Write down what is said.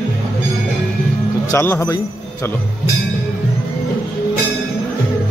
तो चलना है भाई, चलो।